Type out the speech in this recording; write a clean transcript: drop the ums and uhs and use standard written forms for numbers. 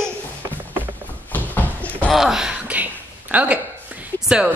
Oh, okay. Okay. So